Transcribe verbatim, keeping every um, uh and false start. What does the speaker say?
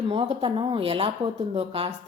మోగతనం ఎలా పోతుందో కాస్త.